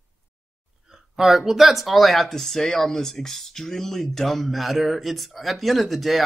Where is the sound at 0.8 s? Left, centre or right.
Centre.